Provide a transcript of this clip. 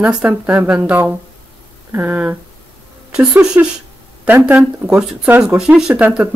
Następne będą, czy słyszysz ten, coraz głośniejszy tentet.